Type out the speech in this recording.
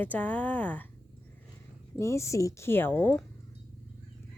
จ้า นี้สีเขียว